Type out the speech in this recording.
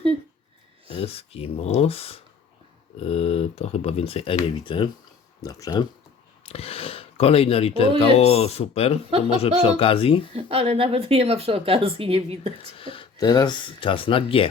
Eskimos. To chyba więcej E nie widzę. Dobrze. Kolejna literka. O, super. To może przy okazji. Ale nawet nie ma przy okazji, nie widać. Teraz czas na G.